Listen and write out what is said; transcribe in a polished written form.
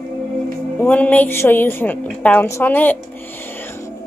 You want to make sure you can bounce on it.